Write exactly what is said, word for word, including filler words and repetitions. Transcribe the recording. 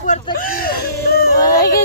Puerta.